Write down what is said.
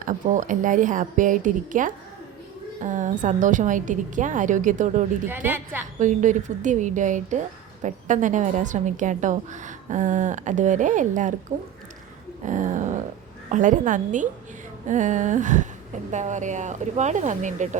അപ്പോൾ എല്ലാവരും ഹാപ്പി ആയിട്ടിരിക്കുക, സന്തോഷമായിട്ടിരിക്കുക, ആരോഗ്യത്തോടുകൂടി ഇരിക്കുക. വീണ്ടും ഒരു പുതിയ വീഡിയോ ആയിട്ട് പെട്ടെന്ന് തന്നെ വരാൻ ശ്രമിക്കാം കേട്ടോ. അതുവരെ എല്ലാവർക്കും വളരെ നന്ദി. എന്താ പറയുക, ഒരുപാട് നന്ദിയുണ്ട് കേട്ടോ.